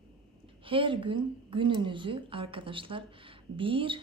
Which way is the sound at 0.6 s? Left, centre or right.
Centre.